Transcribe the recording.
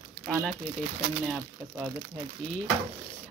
Kanha creation में आपका स्वागत है जी।